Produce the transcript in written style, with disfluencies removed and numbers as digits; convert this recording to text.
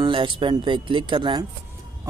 Expand पे click करना है।